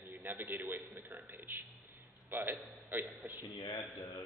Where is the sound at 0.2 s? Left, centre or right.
Right.